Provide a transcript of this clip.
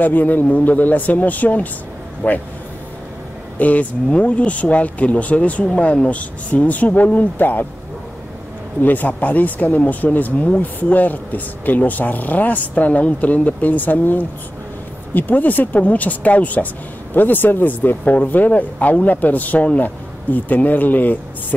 Viene el mundo de las emociones. Bueno, es muy usual que los seres humanos, sin su voluntad, les aparezcan emociones muy fuertes que los arrastran a un tren de pensamientos. Y puede ser por muchas causas. Puede ser desde por ver a una persona y tenerle